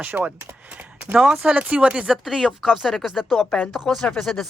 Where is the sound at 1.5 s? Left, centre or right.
Right.